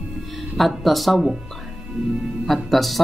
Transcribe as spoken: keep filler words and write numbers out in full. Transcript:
At-tasawwuq. At-tasawwuq.